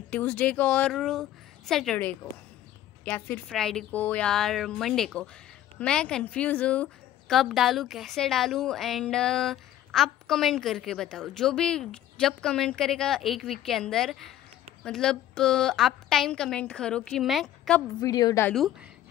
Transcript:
Tuesday को और Saturday को, या फिर फ्राइडे को या मंडे को। मैं कंफ्यूज हूँ कब डालूँ, कैसे डालूँ। एंड आप कमेंट करके बताओ, जो भी जब कमेंट करेगा एक वीक के अंदर, मतलब आप टाइम कमेंट करो कि मैं कब वीडियो डालूँ।